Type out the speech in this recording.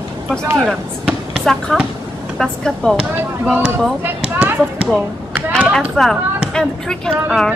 For students, soccer, basketball, volleyball, football, AFL, and cricket are